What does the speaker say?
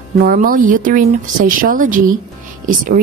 Normal uterine physiology is